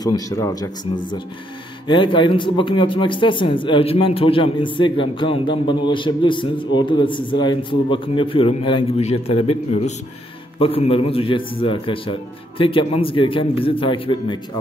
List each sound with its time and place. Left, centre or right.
0.0 s speech: centre
1.9 s speech: centre